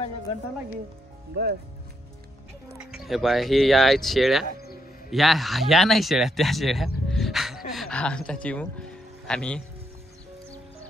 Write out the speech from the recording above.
घंटा लागेल बस. हे बाय, हे या आहेत शेळ्या. या ह्या नाही शेळ्या, त्या शेळ्या. हा आमचा चिमू आणि.